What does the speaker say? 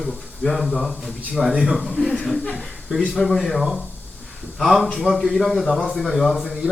미안합니다. 미친 거 아니에요. 128번이에요. 다음 중학교 1학년 남학생과 여학생.